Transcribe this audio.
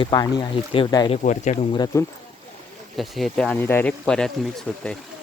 हे पाणी आहे ते डायरेक्ट वरच्या डोंगरातून तसे येते आणि डायरेक्ट पर्यात मिक्स होतं आहे.